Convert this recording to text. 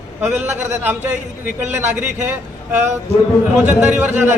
अवहेलना करतात. आमच्या इकडले नागरिक हे रोजंदारीवर जाणारे.